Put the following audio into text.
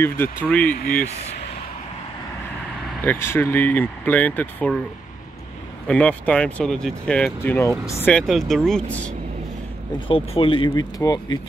If the tree is actually implanted for enough time so that it had, you know, settled the roots, and hopefully it